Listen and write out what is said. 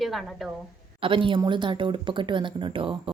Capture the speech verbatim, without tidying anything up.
കാണാട്ടോ. അപ്പം നിയമോള് താട്ടോ ഉടുപ്പൊക്കെ ഇട്ട് വന്നിക്കണം കേട്ടോ.